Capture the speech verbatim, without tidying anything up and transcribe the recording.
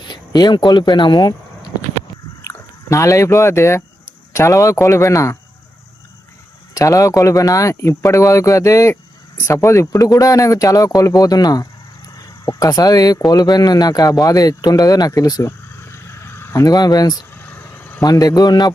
ఏం కోల్పోయినాము? నా లైఫ్లో అయితే చాలా వరకు కోల్పోయినా, చాలా వరకు కోల్పోయినా. ఇప్పటి వరకు అయితే సపోజ్ ఇప్పుడు కూడా నాకు చాలా వరకు కోల్పోతున్నా. ఒక్కసారి కోల్పోయిన నాకు ఆ బాధ ఎట్లుంటుందో నాకు తెలుసు. అందుకని ఫ్రెండ్స్, మన దగ్గర ఉన్న.